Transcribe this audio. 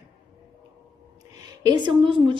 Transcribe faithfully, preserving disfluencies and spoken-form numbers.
Esse é um dos motivos.